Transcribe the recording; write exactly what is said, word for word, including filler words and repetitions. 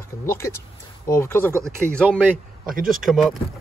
I can lock it, or because I've got the keys on me, I can just come up.